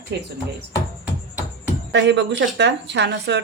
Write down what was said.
ठेचून घ्यायचं. आता हे बघू शकता, छान असं.